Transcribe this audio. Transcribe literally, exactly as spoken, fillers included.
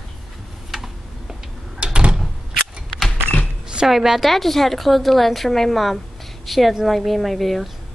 Sorry about that, just had to close the lens for my mom. She doesn't like being in my videos.